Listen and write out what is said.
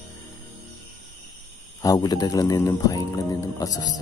ആകുലതകളിൽ നിന്നും ഭയങ്ങളിൽ നിന്നും അസ്വസ്ഥ.